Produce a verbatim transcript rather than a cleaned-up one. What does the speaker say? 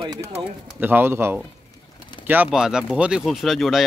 भाई, दिखाऊं? दिखाओ, दिखाओ। क्या बात है, बहुत ही खूबसूरत जोड़ा।